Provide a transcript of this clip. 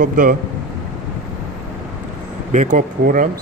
Of the back of forearms.